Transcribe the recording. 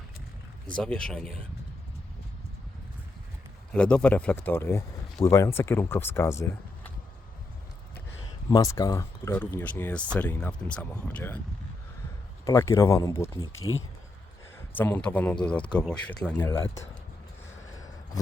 Zawieszenie, LEDowe reflektory, pływające kierunkowskazy, maska, która również nie jest seryjna w tym samochodzie, polakierowano błotniki, zamontowano dodatkowo oświetlenie LED.